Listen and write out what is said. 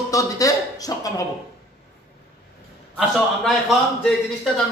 উত্তর দিতে সক্ষম হব। আসো আমরা এখন যে জিনিসটা জানবো।